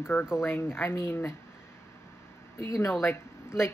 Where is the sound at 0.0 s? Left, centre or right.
Left.